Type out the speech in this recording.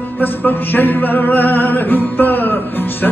A spoke shaver and a hooper.